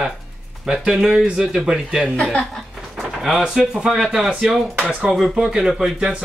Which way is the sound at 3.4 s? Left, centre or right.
Centre.